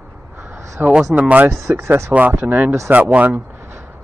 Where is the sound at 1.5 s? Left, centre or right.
Right.